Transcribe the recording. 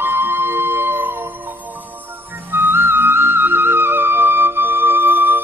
(no speech)